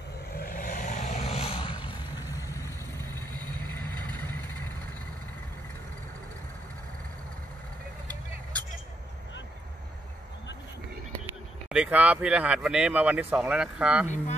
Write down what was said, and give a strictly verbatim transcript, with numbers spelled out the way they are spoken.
สวัสดีครับพี่รหัสวันนี้มาวันที่สองแล้วนะคะ